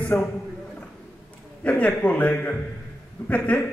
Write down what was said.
E a minha colega do PT,